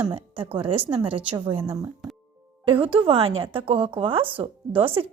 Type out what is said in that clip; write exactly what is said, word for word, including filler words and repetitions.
Та корисними речовинами. Приготування такого квасу досить.